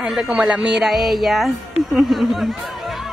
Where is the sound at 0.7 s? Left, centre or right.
Centre.